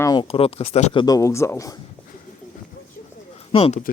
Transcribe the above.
Коротка стежка до вокзалу. Ну, тобто.